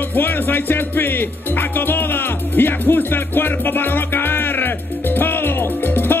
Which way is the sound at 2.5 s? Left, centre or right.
Left.